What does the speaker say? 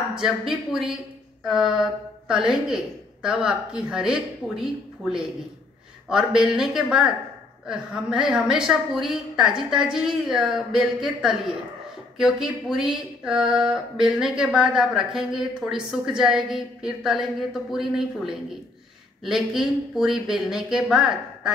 आप जब भी पूरी तलेंगे तब आपकी हर एक पूरी फूलेगी। और बेलने के बाद हमें हमेशा पूरी ताजी ताजी बेल के तलिए, क्योंकि पूरी बेलने के बाद आप रखेंगे थोड़ी सूख जाएगी, फिर तलेंगे तो पूरी नहीं फूलेंगी। लेकिन पूरी बेलने के बाद।